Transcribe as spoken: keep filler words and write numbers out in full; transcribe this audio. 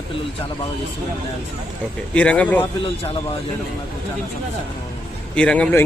పిల్లలు చాలా బాగా చేస్తున్నారు డ్యాన్స్. ఓకే, ఈ రంగంలో మా పిల్లలు చాలా బాగా చేయడం నాకు చాలా సంతోషకరంగా ఉంది. ఈ రంగంలో.